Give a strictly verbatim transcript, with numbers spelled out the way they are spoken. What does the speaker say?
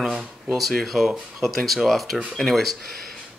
Know. We'll see how, how things go after. Anyways.